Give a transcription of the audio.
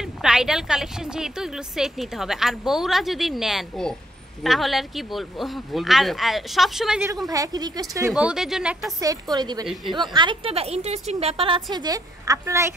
Bridal collection যেহেতু এগুলো set নিতে হবে, আর বউরা যদি নেন তাহলে আর কি বলবো। আর সব সময় যেরকম ভাইয়াকে রিকোয়েস্ট করি বউদের জন্য একটা সেট করে দিবেন। এবং আরেকটা ইন্টারেস্টিং ব্যাপার আছে যে আপনারা।